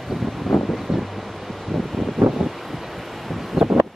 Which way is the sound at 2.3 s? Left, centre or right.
Centre.